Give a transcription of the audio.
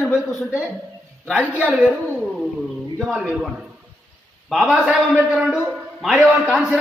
పోయి కూర్చుంటే రాజకీయాలు వేరు, ఉద్యమాలు వేరు అన్నాడు. బాబాసాహెబ్ అంబేద్కర్ అంటూ మారేవాన్ కాన్సీ.